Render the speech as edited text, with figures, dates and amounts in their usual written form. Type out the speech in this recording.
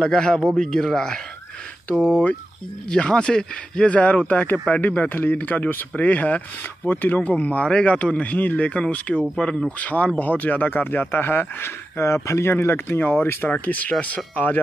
लगा है वो भी गिर रहा है। तो यहाँ से ये ज़ाहिर होता है कि पेंडीमेथिलीन का जो स्प्रे है वो तिलों को मारेगा तो नहीं, लेकिन उसके ऊपर नुकसान बहुत ज़्यादा कर जाता है, फलियाँ नहीं लगती और इस तरह की स्ट्रेस आ जाती।